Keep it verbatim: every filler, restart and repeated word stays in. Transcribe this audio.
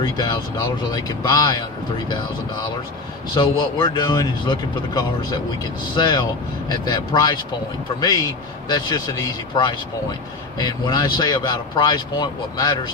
three thousand dollars, or they can buy under three thousand dollars. So what we're doing is looking for the cars that we can sell at that price point. For me, that's just an easy price point. And when I say about a price point, what matters